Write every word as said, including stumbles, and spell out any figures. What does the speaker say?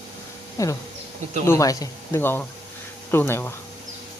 ไม่รู้ ดูใหม่สิ ดึงออก รูไหนวะ